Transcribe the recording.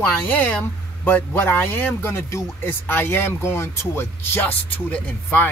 I am, but what I am going to do is I am going to adjust to the environment.